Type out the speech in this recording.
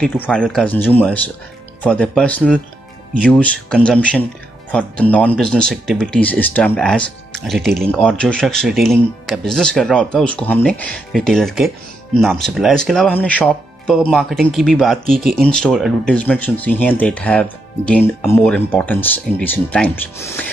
To final consumers for their personal use, consumption for the non business activities is termed as retailing. और जो शख्स retailing का business कर रहा होता है उसको हमने रिटेलर के नाम से बुलाया। इसके अलावा हमने शॉप मार्केटिंग की भी बात की कि इन स्टोर एडवर्टीजमेंट्स होती हैं that have gained more importance in recent times.